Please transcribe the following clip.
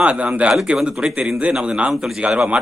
அந்த அழுக்கை வந்து துடைத்தெறிந்து நமது நாம் தமிழர்ச்சிக்கு ஆதரவாக.